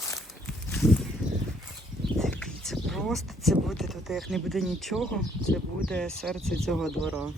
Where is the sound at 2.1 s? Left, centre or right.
Centre.